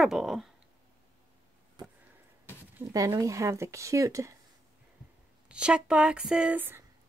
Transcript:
Then we have the cute check boxes.